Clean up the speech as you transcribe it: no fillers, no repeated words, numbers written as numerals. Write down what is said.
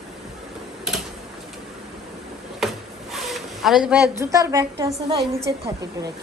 আর ওই যে ভাইয়া জুতার ব্যাগটা আছে না, এই নিচে থাকে করে।